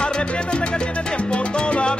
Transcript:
Arrepiéntete que tiene tiempo todavía.